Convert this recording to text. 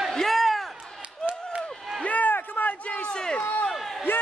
Yeah! Woo! Yeah! Come on, Jason! Yeah!